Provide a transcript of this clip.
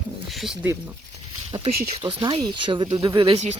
Щось дивно. Напишіть, хто знає, якщо ви додивились, звісно.